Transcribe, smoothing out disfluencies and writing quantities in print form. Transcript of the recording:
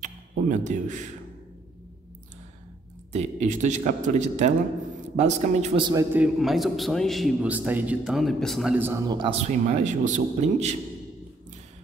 Oh, meu Deus. Editor de captura de tela. Basicamente você vai ter mais opções de você estar editando e personalizando a sua imagem, o seu print.